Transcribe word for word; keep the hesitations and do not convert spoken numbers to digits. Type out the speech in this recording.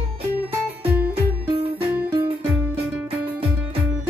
(no speech)